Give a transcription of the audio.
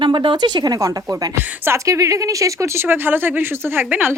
Number দেওয়া আছে, সেখানে কন্ট্যাক্ট করবেন। সো আজকের ভিডিও এখানে শেষ করছি। সবাই ভালো থাকবেন, সুস্থ থাকবেন। আল্লাহ।